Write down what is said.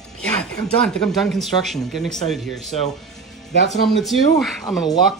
Yeah, I think I'm done. I think I'm done construction. I'm getting excited here. So that's what I'm gonna do. I'm gonna lock